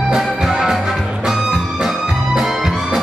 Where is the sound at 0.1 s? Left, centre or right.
Centre.